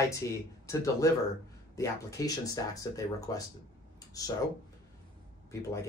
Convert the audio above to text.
IT to deliver the application stacks that they requested. So people like